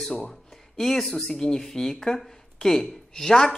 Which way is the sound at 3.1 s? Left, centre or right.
Centre.